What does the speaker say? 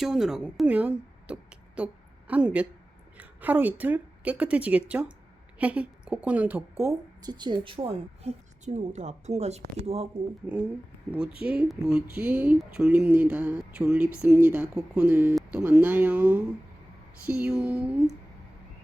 치우느라고. 그러면 또 한 하루 이틀 깨끗해지겠죠? 헤헤. 코코는 덥고 치치는 추워요. 치치는 어디 아픈가 싶기도 하고. 뭐지? 뭐지? 졸립니다. 졸립습니다. 코코는. 또 만나요. See you.